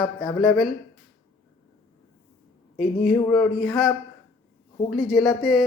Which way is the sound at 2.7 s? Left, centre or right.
Left.